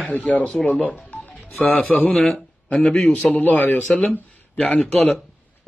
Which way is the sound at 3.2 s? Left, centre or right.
Left.